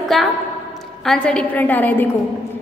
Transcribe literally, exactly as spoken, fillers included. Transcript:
का answer different आ रहा है। देखो।